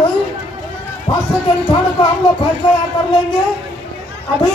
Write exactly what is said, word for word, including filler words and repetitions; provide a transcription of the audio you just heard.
First second third को हम लोग फैसला यहाँ कर लेंगे अभी।